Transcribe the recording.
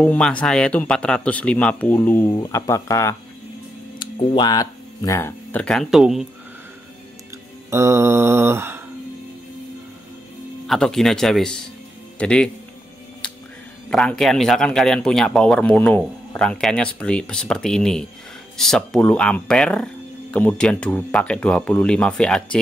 Rumah saya itu 450, apakah kuat? Nah, tergantung. Atau gini aja wis. Jadi rangkaian, misalkan kalian punya power mono, rangkaiannya seperti ini, 10 ampere, kemudian pakai 25 VAC.